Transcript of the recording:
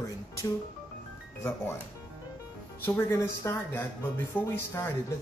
Into the oil. So we're gonna start that, but before we start it, let's